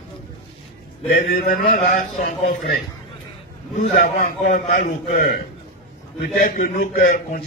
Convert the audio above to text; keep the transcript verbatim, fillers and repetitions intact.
Les événements là sont encore frais. Nous avons encore mal au cœur. Peut-être que nos cœurs continuent.